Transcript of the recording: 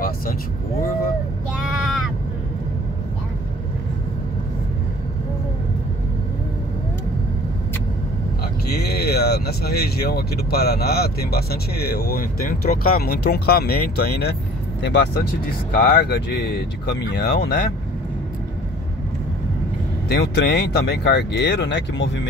Bastante curva. Aqui, nessa região aqui do Paraná, tem bastante, tem um entroncamento aí, né? Tem bastante descarga de caminhão, né? Tem o trem também cargueiro, né? Que movimenta.